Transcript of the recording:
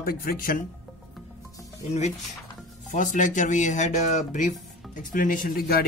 Topic friction, in which first lecture we had a brief explanation regarding.